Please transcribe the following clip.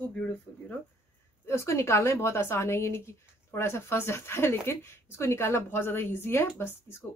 Beautiful, you know. उसको निकालना ही बहुत आसान है, ये नहीं कि थोड़ा सा फंस जाता है, लेकिन इसको निकालना बहुत ज़्यादा ईजी है। बस इसको।